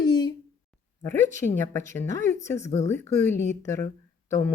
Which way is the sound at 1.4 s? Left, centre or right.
Left.